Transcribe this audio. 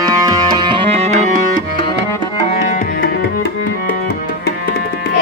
(no speech)